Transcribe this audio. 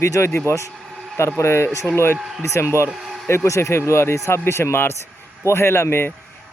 বিজয় দিবস, তারপরে 16ই ডিসেম্বর, 21শে ফেব্রুয়ারি, 26শে মার্চ, 1 মে।